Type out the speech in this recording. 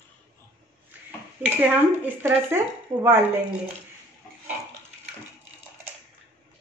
इसे हम इस तरह से उबाल लेंगे।